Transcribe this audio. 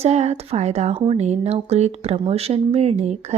व्यवसायात फायदा होणे, नोकरीत प्रमोशन मिळणे.